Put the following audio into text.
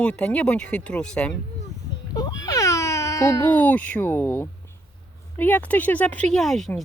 Nie bądź chytrusem. Kubusiu, jak to się zaprzyjaźnić?